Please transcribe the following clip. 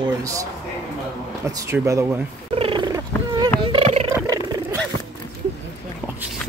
That's true, by the way.